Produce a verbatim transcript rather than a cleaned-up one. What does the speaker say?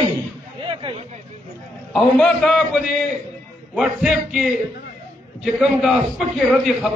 او ما ته په دې واتس اپ کې چې کوم دا سپکې ردې.